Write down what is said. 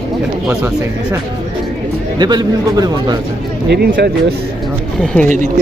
बसोबास चाहिँ छ। नेपाली फिल्म को पनि मन परेको छ? हेरिन्छ जे होस्। हेरिन्छ।